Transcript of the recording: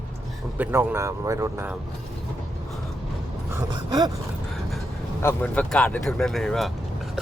มันเป็นร่องน้ำไว้รดน้ำ อ่ะเหมือนประกาศในตรงนั้นเลยว่า